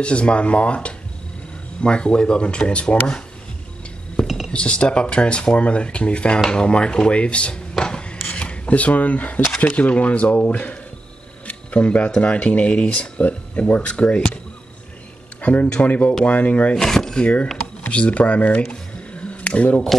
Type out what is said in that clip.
This is my Mott microwave oven transformer. It's a step-up transformer that can be found in all microwaves. This particular one is old, from about the 1980s, but it works great. 120 volt winding right here, which is the primary. A little